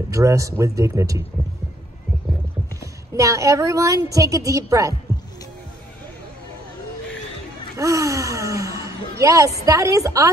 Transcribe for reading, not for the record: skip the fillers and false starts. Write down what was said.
Dress with dignity. Now everyone take a deep breath. Yes, that is awesome.